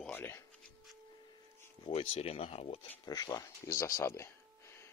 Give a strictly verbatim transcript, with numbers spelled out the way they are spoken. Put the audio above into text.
Пугали. Воет сирена, а вот пришла из засады.